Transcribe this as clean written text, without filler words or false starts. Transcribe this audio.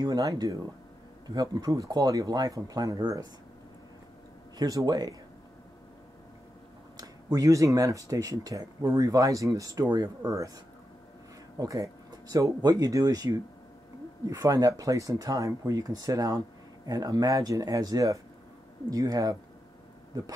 You and I do to help improve the quality of life on planet Earth? Here's a way. We're using Manifestation Tech. We're revising the story of Earth. Okay, so what you do is you find that place and time where you can sit down and imagine as if you have the